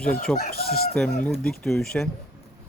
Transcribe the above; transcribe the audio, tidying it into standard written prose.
Güzel, çok sistemli, dik dövüşen.